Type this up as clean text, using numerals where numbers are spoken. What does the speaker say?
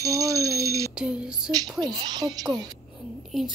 There is a place of ghost.